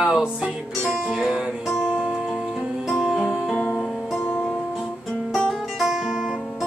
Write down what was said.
Lousy beginning.